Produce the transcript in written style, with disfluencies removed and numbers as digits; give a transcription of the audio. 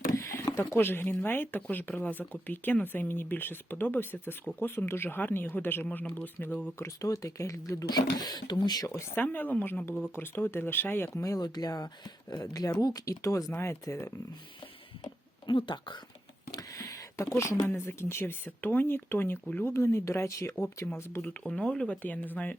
Також Greenway, також брала за копійки, але цей мені більше сподобався. Це з кокосом, дуже гарний, його навіть можна було сміливо використовувати як гель для душу. Тому що ось це мило можна було використовувати лише як мило для рук, і то, знаєте, ну так. Також у мене закінчився тонік, тонік улюблений. До речі, Optimals будуть оновлювати. Я не знаю,